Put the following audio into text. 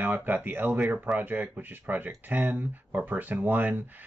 Now I've got the elevator project, which is project 10 or person 1.